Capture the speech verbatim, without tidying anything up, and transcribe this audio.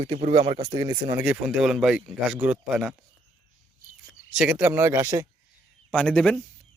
ইতিপূর্বে আমার কাছ থেকে নিয়েছেন, অনেকেই ফোন দিয়ে বলেন ভাই ঘাস গ্রোথ পায় না। সেক্ষেত্রে আপনারা ঘাসে পানি দেবেন।